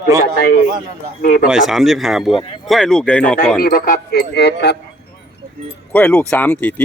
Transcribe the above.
เนาะ ด้านในมีบ่ครับ 135 บวก ควายลูกใดเนาะพ่อ ด้านในมีบ่ครับ NS ครับ ควายลูกสามติ